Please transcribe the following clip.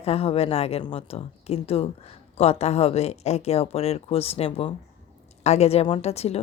দেখা হবে না আগের মতো, কিন্তু কথা হবে, একে অপরের খোঁজ নেব। আগে যেমনটা ছিল।